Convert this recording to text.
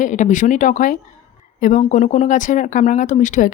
এটা ভীষণই টক হয় এবং কোনো কোনো গাছের কামরাঙা তো মিষ্টি হয়।